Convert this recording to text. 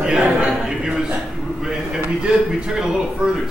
Yeah, it was, and we took it a little further.